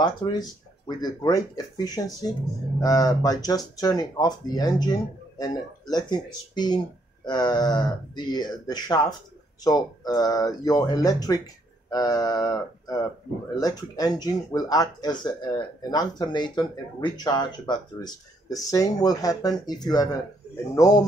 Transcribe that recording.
Batteries with a great efficiency by just turning off the engine and letting spin the shaft. So your electric engine will act as an alternator and recharge batteries. The same will happen if you have a normal